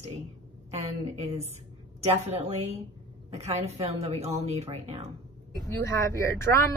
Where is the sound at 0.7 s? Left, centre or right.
Right.